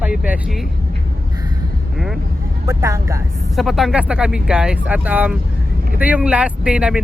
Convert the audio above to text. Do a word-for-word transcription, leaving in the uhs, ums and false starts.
Tayo, Beshi? Hmm? Batangas. Sa Batangas na kami, guys. At um, ito yung last day namin.